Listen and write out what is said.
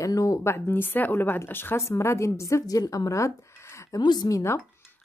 لأنه بعض النساء ولا بعض الأشخاص مرضين بزاف ديال الأمراض مزمنة.